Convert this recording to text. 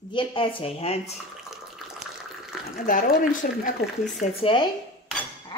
ديال اتاي. ها انت، أنا ضروري نشرب معكم كويس اتاي.